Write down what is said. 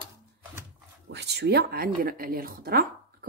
واحد شوية غندير عليه الخضرة.